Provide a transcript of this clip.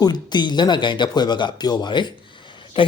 ဟူသီလက်နက်ကိုင်တပ်ဖွဲ့ဘက်ကပြောပါတယ်။